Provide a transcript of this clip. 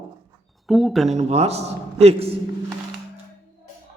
Two tan inverse x.